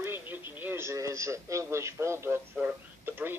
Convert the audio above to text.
You could use is an English Bulldog for the breed.